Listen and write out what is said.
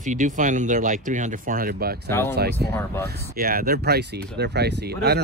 If you do find them, they're like 300, 400 bucks. And it's like 400 bucks. Yeah, they're pricey. So, they're pricey. I don't.